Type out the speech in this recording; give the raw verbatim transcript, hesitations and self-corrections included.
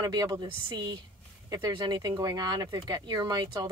To be able to see if there's anything going on, if they've got ear mites, all